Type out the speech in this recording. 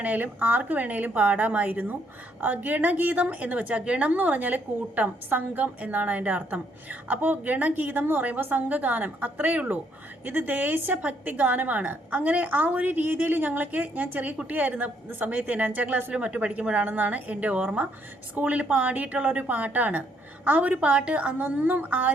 വേണേലും ആർക്ക് വേണേലും പാടാമായിരുന്നു. ഗണഗീതം എന്ന് വെച്ചാൽ ഗണം എന്ന് പറഞ്ഞാൽ കൂട്ടം, സംഘം എന്നാണ് അതിന്റെ അർത്ഥം. അപ്പോൾ ഗണഗീതം എന്ന് പറയുമ്പോൾ സംഘഗാനം, അത്രയേ ഉള്ളൂ. ഇത് ദേശഭക്തി ഗാനമാണ്. അങ്ങനെ ആ ഒരു രീതിയിൽ ഞങ്ങളൊക്കെ, ഞാൻ ചെറിയ കുട്ടിയായിരുന്ന സമയത്ത് തന്നെ 5ാം ക്ലാസ്സിലും മറ്റു പഠിക്കുമ്പോഴാണെന്നാണ് എന്റെ ഓർമ്മ, സ്കൂളിൽ പാടിയിട്ടുള്ളൊരു പാട്ടാണ്. ആ ഒരു പാട്ട് അന്നൊന്നും ആരും